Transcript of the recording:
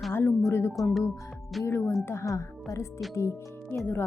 ಕಾಲು ಮುರಿದುಕೊಂಡು ಬೀಳುವಂತಹ ಪರಿಸ್ಥಿತಿ ಎದುರಾಗುತ್ತದೆ.